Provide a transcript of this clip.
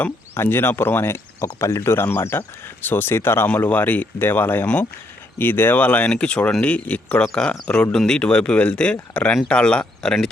అంజనాపురం అనే ఒక పల్లెటూరు అనమాట. సో సీతారాములు వారి దేవాలయము. ఈ దేవాలయానికి చూడండి, ఇక్కడ ఒక రోడ్డు ఉంది. ఇటువైపు వెళ్తే రెంటాళ్ళ రెండు.